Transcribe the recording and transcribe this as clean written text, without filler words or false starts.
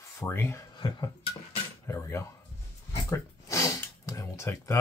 Free. There we go. Great. And we'll take that.